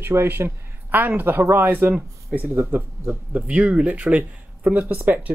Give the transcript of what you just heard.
Situation and the horizon, basically the view literally, from the perspective.